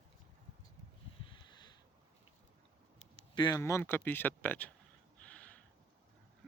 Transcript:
Піанманка 55.